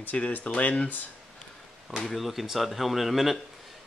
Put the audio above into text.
You can see there's the lens. I'll give you a look inside the helmet in a minute.